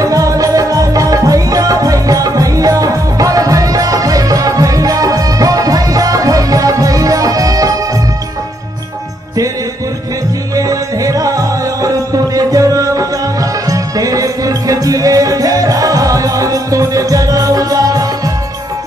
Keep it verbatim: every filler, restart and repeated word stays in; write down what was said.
लाल लाला भैया भैया भैया, हर भैया भैया भैया, हो भैया भैया भैया। तेरे पुरखे जिए अंधेरा और तूने जना उजाला, तेरे पुरखे जिए अंधेरा और तूने जना उजाला।